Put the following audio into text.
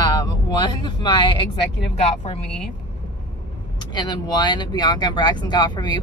One my executive got for me, and then one Bianca and Braxton got for me.